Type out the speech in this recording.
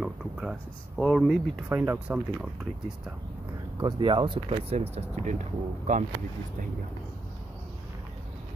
Or two classes, or maybe to find out something or to register, because there are also trimester students who come to register here.